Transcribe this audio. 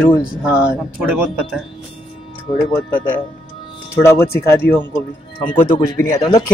Rules, हाँ। थोड़े बहुत पता है। थोड़े बहुत पता है, थोड़ा बहुत सिखा दियो हमको भी, हमको तो कुछ भी नहीं आता। मतलब।